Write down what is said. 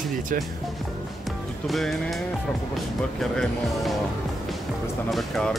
Si dice? Tutto bene, fra poco sbarcheremo questa nave cargo.